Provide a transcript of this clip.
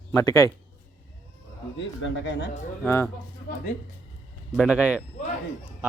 మట్టికాయ. ఇది బెండకాయనా? అది బెండకాయ. అది.